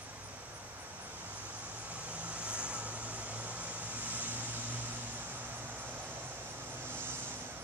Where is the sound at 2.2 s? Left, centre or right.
Right.